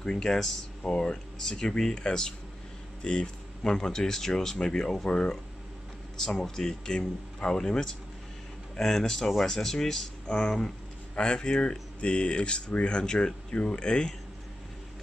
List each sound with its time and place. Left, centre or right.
0.0 s speech: centre
10.2 s speech: left